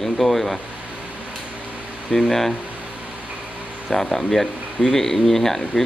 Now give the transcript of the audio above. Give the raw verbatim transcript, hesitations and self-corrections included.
Chúng tôi và xin chào tạm biệt quý vị, hẹn quý.